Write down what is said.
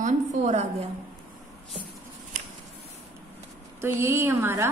4 आ गया। तो यही हमारा।